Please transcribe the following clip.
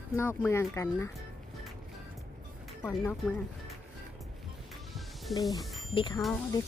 นอกเมืองกันนะ ก่อนนอกเมือง The big house this.